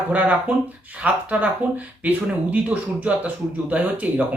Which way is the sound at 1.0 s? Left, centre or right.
Right.